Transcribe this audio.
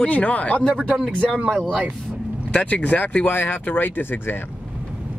It's not. I've never done an exam in my life. That's exactly why I have to write this exam.